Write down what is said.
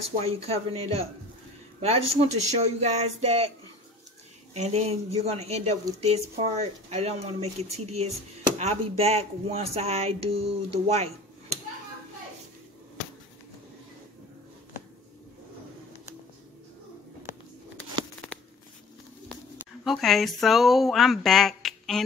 That's why you're covering it up. But I just want to show you guys that. And then you're going to end up with this part. I don't want to make it tedious. I'll be back once I do the white. Okay, so I'm back and